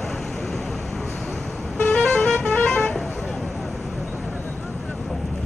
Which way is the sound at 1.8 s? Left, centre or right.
Centre.